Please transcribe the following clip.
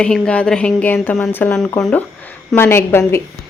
ಹಿಂಗಾದರೆ ಹೆಂಗೆ ಅಂತ ಮನಸ್ಸಲ್ಲಿ ಅಂದ್ಕೊಂಡು ಮನೆಗೆ ಬಂದ್ವಿ.